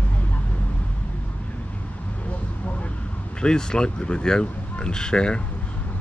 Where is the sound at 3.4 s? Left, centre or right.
Centre.